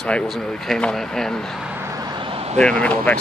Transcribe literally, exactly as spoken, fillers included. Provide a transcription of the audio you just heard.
Mate wasn't really keen on it, and they're in the middle of